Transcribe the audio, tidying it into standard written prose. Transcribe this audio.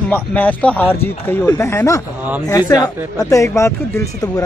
Match तो हार जीत का ही होता है ना। हम जीत ऐसे जाते हैं। पता है एक बात को दिल से तो बुरा।